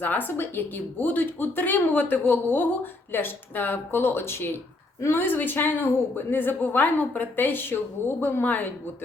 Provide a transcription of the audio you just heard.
Засоби, які будуть утримувати вологу навколо очей. Ну і, звичайно, губи. Не забуваємо про те, що губи мають бути.